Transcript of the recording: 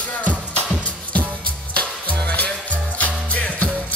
Come right here. Yeah.